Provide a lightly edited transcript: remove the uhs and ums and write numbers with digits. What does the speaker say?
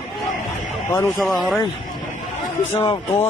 المتظاهرين بسبب قوات.